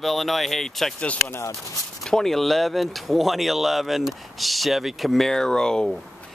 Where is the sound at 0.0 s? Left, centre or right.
Centre.